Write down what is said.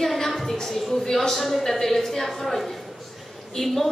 Ανάπτυξη που βιώσαμε τα τελευταία χρόνια. Η